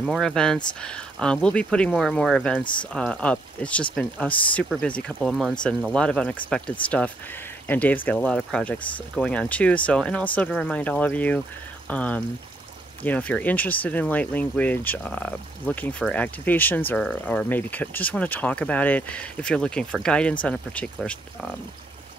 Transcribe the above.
More events. We'll be putting more and more events up. It's just been a super busy couple of months and a lot of unexpected stuff. And Dave's got a lot of projects going on too. So, and also to remind all of you, you know, if you're interested in light language, looking for activations, or maybe just want to talk about it, if you're looking for guidance on a particular